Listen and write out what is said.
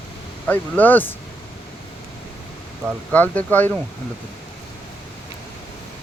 I bless തൽക്കാലത്തേക്കായിരുന്നു എല്ലാത്തിനും.